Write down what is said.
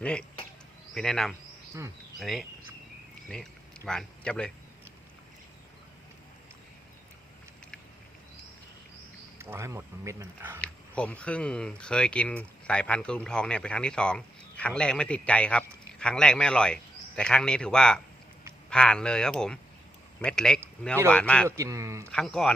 นี่ พี่แนะนำ อันนี้ นี่หวานจับเลย เอาให้หมดมันเม็ดมัน ผมเพิ่งเคยกินสายพันธุ์กระดุมทองเนี่ยเป็นครั้งที่สองครั้งแรกไม่ติดใจครับ ครั้งแรกไม่อร่อย แต่ครั้งนี้ถือว่าผ่านเลยครับผม เม็ดเล็ก เนื้อหวานมาก ที่เรากิน ครั้งก่อน